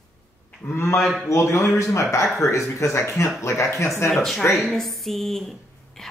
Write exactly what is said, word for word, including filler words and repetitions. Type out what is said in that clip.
My well, the only reason my back hurt is because I can't like I can't stand I'm like up straight. Trying to see.